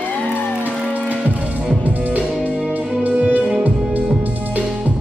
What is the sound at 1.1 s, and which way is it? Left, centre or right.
Music, right.